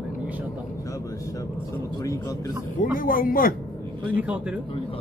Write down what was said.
見失った。シャブシャブ。それも鳥に変わってるっすよ。これはうまい。鳥に変わってる。